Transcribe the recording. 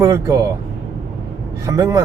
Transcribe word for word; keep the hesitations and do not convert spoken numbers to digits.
먹을 거 한 병만.